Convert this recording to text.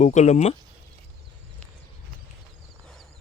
બહુ કલમમાં.